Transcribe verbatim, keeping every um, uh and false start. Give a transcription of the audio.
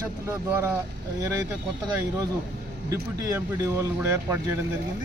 భవిష్యత్తులో ద్వారా ఏదైతే కొత్తగా ఈరోజు డిప్యూటీ ఎంపీడీఓలను కూడా ఏర్పాటు చేయడం జరిగింది.